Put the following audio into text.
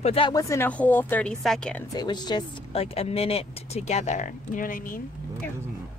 But that wasn't a whole 30 seconds. It was just like a minute together. You know what I mean? That doesn't.